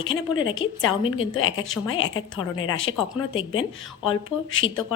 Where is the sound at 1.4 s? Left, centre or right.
Left.